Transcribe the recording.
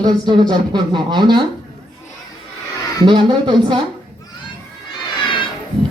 Children's డేగా జరుపుకుంటున్నాం, అవునా? మీ అందరికీ తెలుసా?